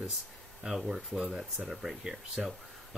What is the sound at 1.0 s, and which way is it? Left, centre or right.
Speech, right.